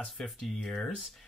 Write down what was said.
50 years.